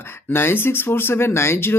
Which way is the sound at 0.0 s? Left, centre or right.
Left.